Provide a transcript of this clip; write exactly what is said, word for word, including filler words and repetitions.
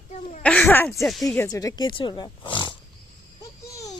আচ্ছা ঠিক আছে, ওটা কেঁচো না।